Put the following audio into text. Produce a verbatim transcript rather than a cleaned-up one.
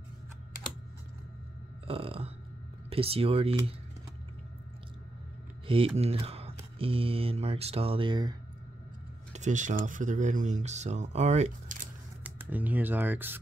Uh, Pisciorti, Hayton, and Marc Staal there to finish it off for the Red Wings. So, all right. And here's our